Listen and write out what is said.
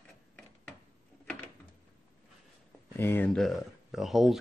And the hole's